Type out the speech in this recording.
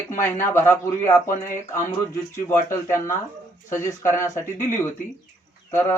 एक महिनाभरापूर्वी आपण एक अमृत ज्यूसची बॉटल त्यांना सजेस्ट करण्यासाठी दिली होती. तर.